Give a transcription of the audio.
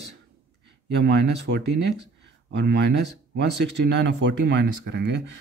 या minus 14x और minus 169 और 40 माइनस करेंगे।